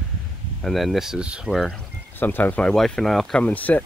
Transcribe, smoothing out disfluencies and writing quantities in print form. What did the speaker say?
And then this is where sometimes my wife and I will come and sit.